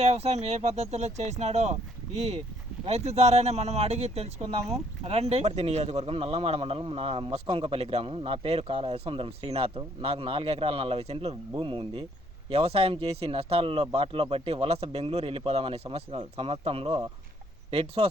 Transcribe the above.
వ్యవసాయం ఏ పద్ధతిలో చేసినాడో ఈ రైతు ద్వారానే మనం అడిగి తెలుసుకుందాము రండి. వనపర్తి నియోజకవర్గం నల్లమాడ మండలం నా మస్కొంకపల్లి గ్రామం. నా పేరు కాలసుందరం శ్రీనాథ్. నాకు 4 ఎకరాల 40 సెంట్లు భూమి ఉంది. వ్యవసాయం చేసి నష్టాలలో బాటలో బట్టి వలస బెంగళూరు వెళ్ళిపోదామనే సమస్తంలో రెడ్.